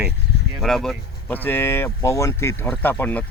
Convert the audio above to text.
બરાબર. પછી પવનથી ઢળતા પણ નથી.